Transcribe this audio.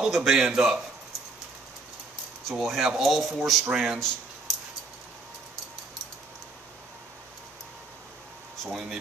The band up. So we'll have all four strands. So when they